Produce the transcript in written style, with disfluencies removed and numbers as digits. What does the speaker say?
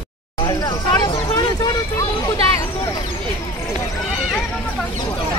छोड़ो छोड़ो छोड़ो छोड़ो, खुद आएगा, छोड़ो।